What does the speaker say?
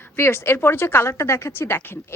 Viewers, এরপরে যে কালারটা দেখাচ্ছি দেখেন।